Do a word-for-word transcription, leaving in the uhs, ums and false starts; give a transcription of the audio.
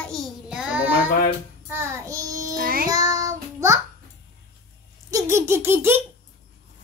Sambung main, Pan. Illallah. Digi digi dig.